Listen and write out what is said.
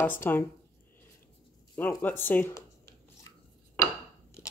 Last time. Oh, let's see.